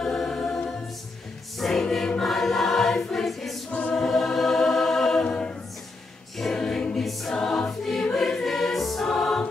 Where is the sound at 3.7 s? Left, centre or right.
Left.